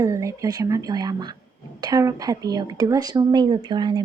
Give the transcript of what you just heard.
လို့လည်းပြောချင်မှပြောရမှာ။ Tarot ဖတ်ပြီးတော့ဘယ်သူက soulmate လို့ပြောတာနဲ့။